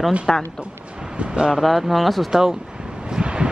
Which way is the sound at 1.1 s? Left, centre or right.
Right.